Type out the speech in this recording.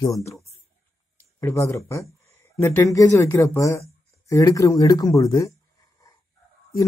இங்கே வந்துடும். இப்படி பார்க்குறப்ப இந்த 10 kg வைக்கிறப்ப எடுக்கும் பொழுது.